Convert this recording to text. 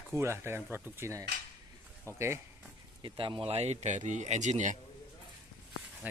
Ragu lah dengan produk Cina ya. Oke, kita mulai dari engine ya. Nah,